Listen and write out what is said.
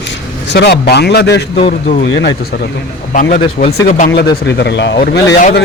Sir, ಆ ಬಾಂಗ್ಲಾದೇಶದವ್ರದ್ದು ಏನಾಯ್ತು sir? ಅದು ಬಾಂಗ್ಲಾದೇಶ್ ವಲಸಿಗ ಬಾಂಗ್ಲಾದೇಶರು ಇದಾರಲ್ಲ, ಅವ್ರ ಮೇಲೆ ಯಾವ್ದು?